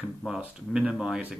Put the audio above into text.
whilst minimizing